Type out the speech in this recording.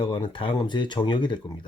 하는 다항함수의 정의역이 될 겁니다.